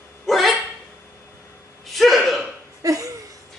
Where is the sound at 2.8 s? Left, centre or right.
Right.